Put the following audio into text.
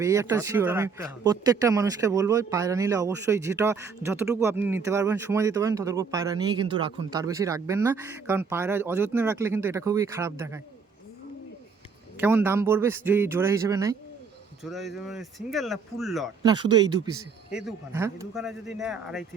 এই একটা শিওর আমি রাখতে হবে। প্রত্যেকটা মানুষকে বলবো, পায়রা নিলে অবশ্যই যেটা যতটুকু আপনি নিতে পারবেন, সময় দিতে পারবেন, ততটুকু পায়রা নিয়েই কিন্তু রাখুন, তার বেশি রাখবেন না। কারণ পায়রা অযত্নে রাখলে কিন্তু এটা খুবই খারাপ দেখায়। কেমন দাম পড়বে যদি জোড়া হিসেবে নেয়? জোড়া মানে সিঙ্গেল না ফুল লট? না, শুধু এই দু পিসে। এই দুখানা? হ্যাঁ। এই দুখানা যদি নেয় 2.5।